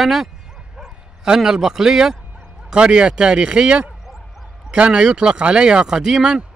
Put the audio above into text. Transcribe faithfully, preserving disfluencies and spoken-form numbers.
أن البقلية قرية تاريخية كان يطلق عليها قديما.